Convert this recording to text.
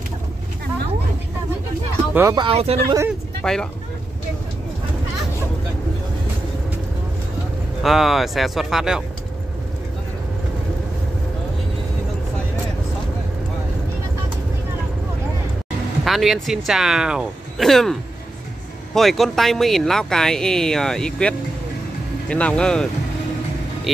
Báu au ꞌchớ ꞌnớ ꞌmới. Pay ꞌlẹo. Rồi, xe xuất phát ꞌlẹo. Than Uyên xin chào. Hội ꞌcốn ꞌTáy ꞌmứa ỉn Lào Cai, ꞌí Quyết. ꞌPi ꞌnọng ơi.